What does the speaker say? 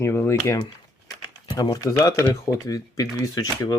Великі амортизатори, ход від підвісочки.